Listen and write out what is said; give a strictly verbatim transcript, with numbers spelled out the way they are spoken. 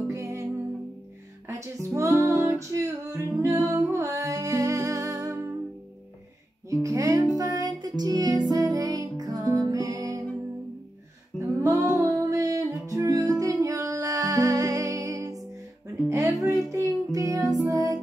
I just want you to know who I am. You can't fight the tears that ain't coming. The moment of truth in your lies, when everything feels like